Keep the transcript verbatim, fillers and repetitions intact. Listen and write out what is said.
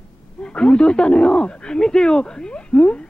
どうしたのよ。見てよ。ん？